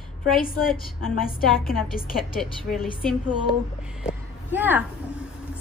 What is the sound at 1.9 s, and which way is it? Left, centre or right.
Speech, centre.